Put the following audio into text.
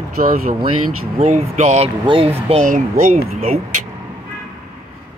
Drives a Range Rove Dog, Rove Bone, Rove Loke.